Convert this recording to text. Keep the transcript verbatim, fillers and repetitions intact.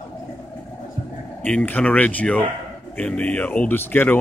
In Cannaregio, in the uh, oldest ghetto.